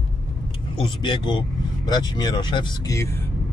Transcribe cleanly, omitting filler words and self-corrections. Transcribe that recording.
U zbiegu braci Mieroszewskich.